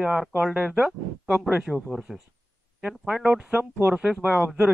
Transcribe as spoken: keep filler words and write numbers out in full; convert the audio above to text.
Are called as the compressive forces. Then find out some forces by observation.